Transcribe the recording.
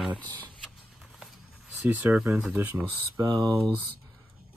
Sea Serpents, additional spells.